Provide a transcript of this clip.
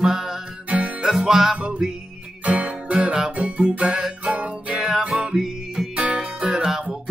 Mine. That's why I believe that I will go back home. Yeah, I believe that I will.